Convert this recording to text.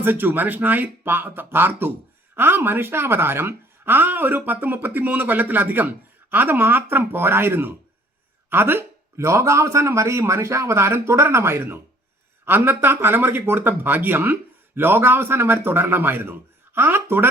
മനുഷ്യനായി പാർത്തു. ആ മനുഷ്യാവതാരം ആ ഒരു 10-33 കൊല്ലത്തിലധികം അത് മാത്രം പോരായിരുന്നു. അത് ലോകാവസാനം വരെ ഈ മനുഷ്യാവതാരം തുടരണമായിരുന്നു. അന്നത്തെ ആ തലമുറയ്ക്ക് കൊടുത്ത ഭാഗ്യം ലോകാവസാനം വരെ തുടരണമായിരുന്നു. ആ.